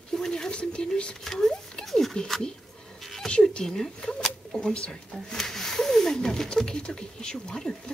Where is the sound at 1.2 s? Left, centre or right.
Centre.